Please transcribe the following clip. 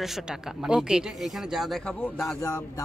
টাকা। মানে ওকে, এখানে যা দেখাবো যা।